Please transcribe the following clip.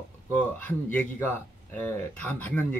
그 한 얘기가 다 맞는 얘기.